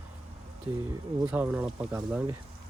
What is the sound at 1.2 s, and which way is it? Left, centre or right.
Speech, centre.